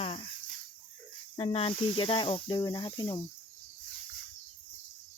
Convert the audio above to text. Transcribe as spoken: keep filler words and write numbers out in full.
นานๆทีจะได้ออกเดินนะคะพี่หนุ่ม